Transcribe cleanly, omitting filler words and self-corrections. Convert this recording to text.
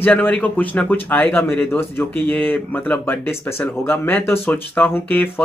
जनवरी को कुछ ना कुछ आएगा मेरे दोस्त, जो कि ये मतलब बर्थडे स्पेशल होगा। मैं तो सोचता हूँ कि